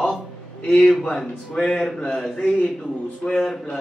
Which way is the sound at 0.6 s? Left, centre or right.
Centre.